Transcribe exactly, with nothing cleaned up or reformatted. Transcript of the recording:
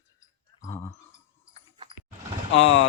હા.